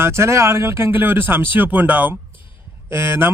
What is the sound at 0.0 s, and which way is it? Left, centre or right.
Speech, right.